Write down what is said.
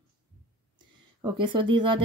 Okay, so these are the